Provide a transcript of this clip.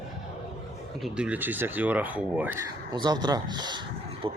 Ну, тут дивлячись, як його рахувати. Ну, завтра по